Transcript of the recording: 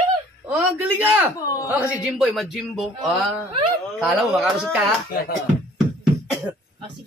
Oh, ang galing ah! Oh, kasi Jimboy, Majimbo. Ah, kala mo, makalusot ka ha? Oh, sige.